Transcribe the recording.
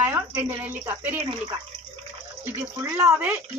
2 நெல்லிக்காய், பெரிய நெல்லிக்காய். இது ஃபுல்லாவே.